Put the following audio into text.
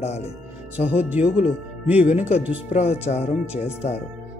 సహోద్యోగులు మీ వెనుక దుష్ప్రచారం చేస్తారు.